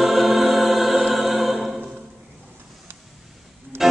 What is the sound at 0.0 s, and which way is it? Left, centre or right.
Music, centre.